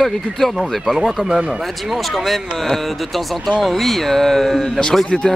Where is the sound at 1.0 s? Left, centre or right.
Centre.